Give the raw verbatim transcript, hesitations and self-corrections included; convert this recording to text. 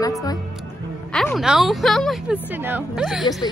Next one? I don't know. How am I supposed to know? You're